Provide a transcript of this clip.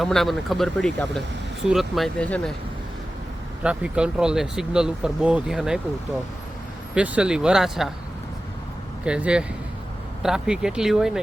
હમણાં મને ખબર પડી કે આપણે સુરતમાં તે છે ને ટ્રાફિક કંટ્રોલ એ સિગ્નલ ઉપર બહુ ધ્યાન આપ્યું, તો સ્પેશિયલી વરાછા કે જે ટ્રાફિક એટલી હોય ને.